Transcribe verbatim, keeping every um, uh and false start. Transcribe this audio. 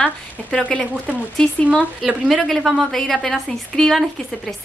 Espero que les guste muchísimo. Lo primero que les vamos a pedir apenas se inscriban es que se presenten.